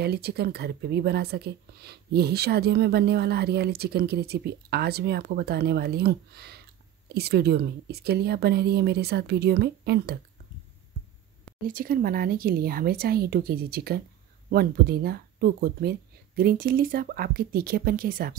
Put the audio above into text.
हरियाली चिकन घर पे भी बना सके। यही शादियों में बनने वाला हरियाली चिकन की रेसिपी आज मैं आपको बताने वाली हूँ इस वीडियो में। इसके लिए आप बने रहिए मेरे साथ वीडियो में एंड तक। हरियाली चिकन बनाने के लिए हमें चाहिए 2 kg chicken, 1 पुदीना, 2 कोतमीर, ग्रीन चिल्ली सब आपके तीखेपन के हिसाब।